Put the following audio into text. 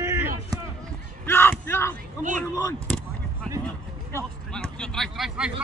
Yeah, I'm on, I'm on.